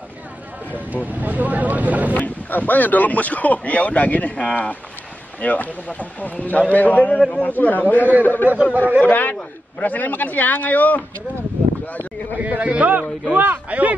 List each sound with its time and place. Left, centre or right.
1.1 s speech: right
2.1 s speech: left
8.7 s speech: right
9.0 s speech: left
12.4 s a man's voice: right